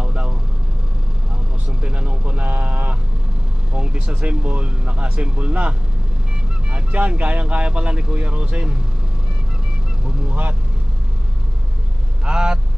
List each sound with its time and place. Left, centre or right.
0.0 s vehicle: centre
1.7 s vehicle: centre
3.7 s a sound: right
4.0 s speech: right
12.3 s speech: centre